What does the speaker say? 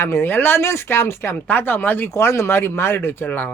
எல்லாமே scam scam. தாத்தா மாதிரி குழந்தை மாதிரி மாறிடு வச்சிடலாம்.